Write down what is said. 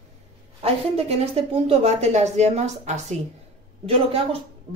Hay gente que en este punto bate las yemas así. Yo lo que hago es